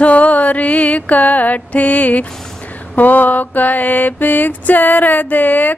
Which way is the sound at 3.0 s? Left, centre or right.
Left.